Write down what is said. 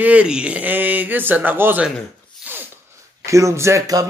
Ieri, e questa è una cosa che non si è capita.